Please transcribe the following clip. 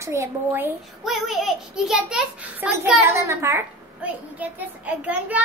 A boy. Wait, wait, wait. You get this? So we can tell them apart? Wait, you get this? A gumdrop.